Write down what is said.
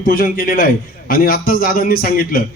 पूजन केलेलं आहे आणि आत्ताच दादांनी सांगितलं.